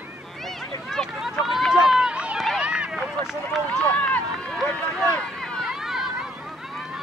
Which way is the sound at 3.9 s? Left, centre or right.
Centre.